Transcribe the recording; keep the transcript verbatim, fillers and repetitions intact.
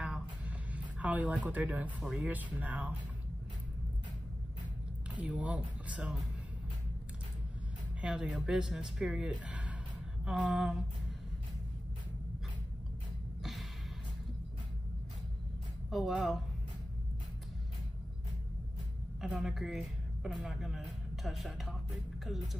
How you like what they're doing four years from now? You won't. So handle your business, period. Um, oh wow. I don't agree, but I'm not gonna touch that topic because it's a